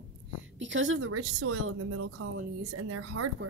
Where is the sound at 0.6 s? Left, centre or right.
Right.